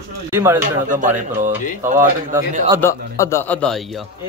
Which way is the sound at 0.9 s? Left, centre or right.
Right.